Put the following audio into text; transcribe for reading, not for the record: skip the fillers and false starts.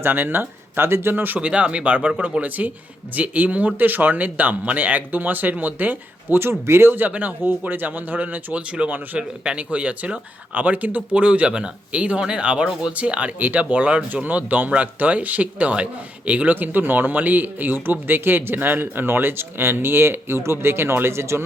জানেন না তাদের জন্য সুবিধা। আমি বারবার করে বলেছি যে এই মুহূর্তে স্বর্ণের দাম মানে 1-2 মাসের মধ্যে প্রচুর বেড়েও যাবে না, হু হু করে যেমন ধরনের চলছিল, মানুষের প্যানিক হয়ে যাচ্ছিলো, আবার কিন্তু পড়েও যাবে না, এই ধরনের আবারও বলছি। আর এটা বলার জন্য দম রাখতে হয়, শিখতে হয়। এগুলো কিন্তু নর্মালি ইউটিউব দেখে জেনারেল নলেজ নিয়ে, ইউটিউব দেখে নলেজের জন্য।